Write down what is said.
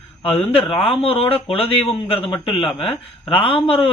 அது வந்து ராமரோட குலதெய்வம்ங்கிறது மட்டும் இல்லாம ராமர்